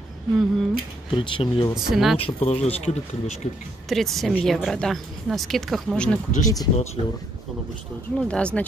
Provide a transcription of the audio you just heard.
Угу. 37 евро. Цена. Ну, лучше подождать скидок, когда скидки. 37 евро, да. На скидках можно купить. 10-15 евро она будет стоить. Ну да, значит.